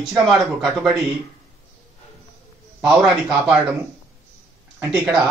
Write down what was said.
ఇచ్చిన మాటకు కట్టుబడి పావురాన్ని కాపాడము. అంటే ఇక్కడ